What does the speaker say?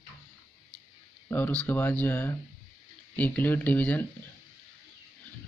और उसके बाद जो है यूक्लिड डिवीजन।